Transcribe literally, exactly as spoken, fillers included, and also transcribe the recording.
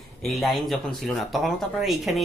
এই লাইন যখন ছিল না, তখনও তো আপনারা এইখানে।